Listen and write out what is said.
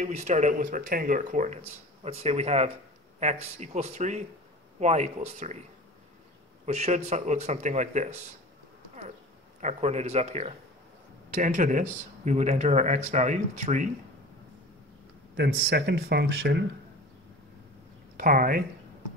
We start out with rectangular coordinates. Let's say we have x equals 3, y equals 3, which should look something like this. Our coordinate is up here. To enter this, we would enter our x value, 3, then second function, pi.